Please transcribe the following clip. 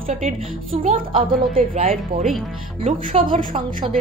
গুজরাটের সুরাত আদালতের রায়ের পরেই লোকসভার সাংসদের।